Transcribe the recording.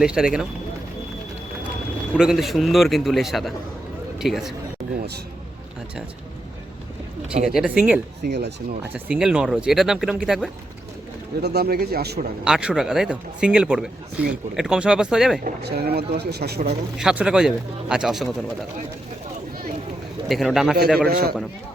লেজটা দেখে নাও, পুরো কিন্তু সুন্দর কিন্তু লেজ সাদা। ঠিক আছে। ঘুম আছে। আচ্ছা আচ্ছা, ঠিক আছে। এটা সিঙ্গেল? সিঙ্গেল আছে, নর। আচ্ছা, সিঙ্গেল নর রয়েছে। এটার দাম কিরকম কি থাকবে? এটার দাম রেখেছি 800 টাকা। 800 টাকা, তাই তো? সিঙ্গেল পড়বে? সিঙ্গেল পড়বে। একটু কম সময় ব্যবস্থা হয়ে যাবে? চ্যানেলের মাধ্যমে আসলে 700 টাকা। 700 টাকা হয়ে যাবে। আচ্ছা, অসংখ্য ধন্যবাদ দাদা। দেখে নাও ডানা ফেদার কোয়ালিটি সব কেন।